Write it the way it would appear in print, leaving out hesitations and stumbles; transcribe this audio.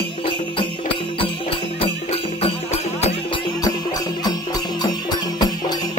(no speech)